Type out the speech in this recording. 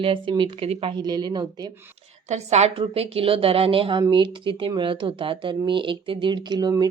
असे मीठ कधी पाहिलेले नव्हते. तर 60 रुपये किलो दराने हा मीठ तिथे मिळत होता. तर मी 1 ते 1.5 किलो मीठ.